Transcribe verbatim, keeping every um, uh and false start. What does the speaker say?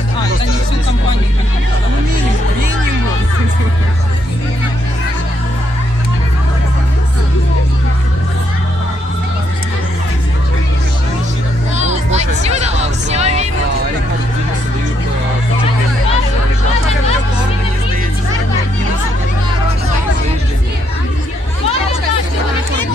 А, они всю компанию. Ну, минимум, минимум. Отсюда все видно. Рекорд Гиннесса дают.